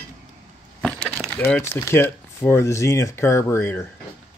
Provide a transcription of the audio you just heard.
That's the kit for the Zenith carburetor.